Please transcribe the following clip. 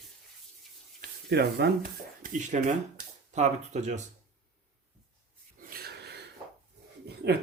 Birazdan işleme tabi tutacağız. Evet.